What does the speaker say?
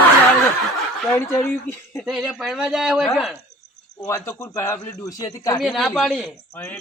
ત્રણ ચડ્યું કે. તે એટલે પરણવા જાય હોય કણ. ઓય તો કોણ પહેલા પેલી ડોશી હતી કાઢી તમે ના મેલી. પાડી.